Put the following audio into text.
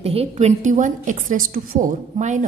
Hey 21 x raise to four minus.